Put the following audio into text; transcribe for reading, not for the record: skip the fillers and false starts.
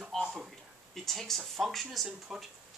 Operator. It takes a function as input.